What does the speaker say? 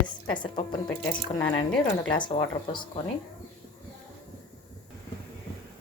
పెసరపప్పును పెట్టేసుకున్నానండి. 2 గ్లాసులు వాటర్ పోసుకొని.